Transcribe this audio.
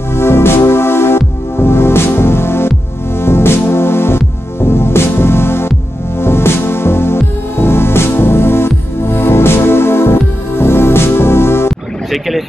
Sé que les